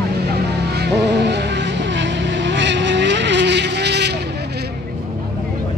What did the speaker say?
(no speech)